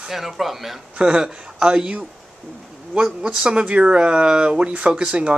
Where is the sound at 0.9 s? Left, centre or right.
Centre.